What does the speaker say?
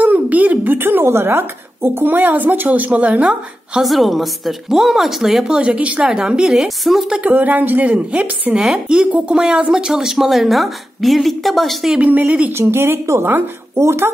Bir bütün olarak okuma yazma çalışmalarına hazır olmasıdır. Bu amaçla yapılacak işlerden biri sınıftaki öğrencilerin hepsine ilk okuma yazma çalışmalarına birlikte başlayabilmeleri için gerekli olan ortak